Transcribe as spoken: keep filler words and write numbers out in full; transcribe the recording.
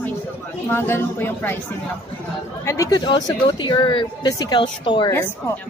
Mga ganun po yung pricing lang po. And they could also go to your physical store. Yes po.